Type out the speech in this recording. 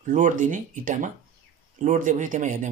Load दिने इँटामा, load दिएपछि त्यसमा हेर्ने।